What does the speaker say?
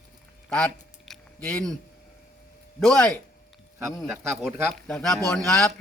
ตัดกิน ด้วย ครับจากท่าพลครับ จากท่าพลครับ